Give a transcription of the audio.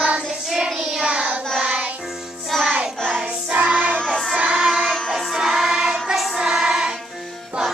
On this journey of life, side by side by side by side by side.